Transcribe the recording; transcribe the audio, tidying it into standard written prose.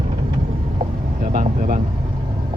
เผื่อบังเผื่อบัง